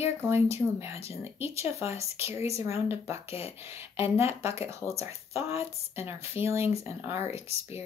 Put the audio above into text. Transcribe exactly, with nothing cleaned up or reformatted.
We are going to imagine that each of us carries around a bucket, and that bucket holds our thoughts and our feelings and our experiences.